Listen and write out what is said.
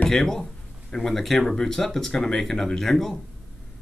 Cable, and when the camera boots up, it's going to make another jingle.